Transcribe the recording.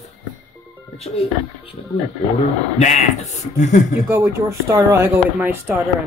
Actually, should I go in order? Nah! You go with your starter, I go with my starter.